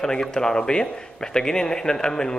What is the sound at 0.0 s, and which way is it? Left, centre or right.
A man's voice, centre.